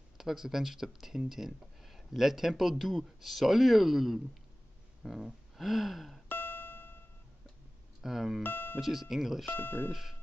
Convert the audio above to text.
What the fuck's Adventures of Tintin? Le Temple du Soleil. Oh. Which is English? The British?